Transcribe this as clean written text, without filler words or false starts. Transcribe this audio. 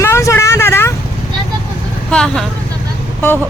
मावून सोडा दादा. हा हा, हो हो.